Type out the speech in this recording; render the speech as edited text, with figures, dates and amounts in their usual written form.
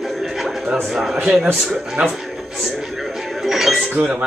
What else is on? Okay, enough screwing around.